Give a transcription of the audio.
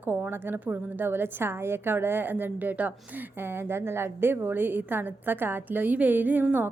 കോണൊക്കെ ഇങ്ങനെ പുഴുങ്ങുന്നുണ്ട്. അതുപോലെ ചായയൊക്കെ അവിടെ ഉണ്ട് കേട്ടോ. എന്തായാലും നല്ല അടിപൊളി ഈ തണുത്ത കാറ്റിലോ ഈ വെയിൽ നിങ്ങൾ.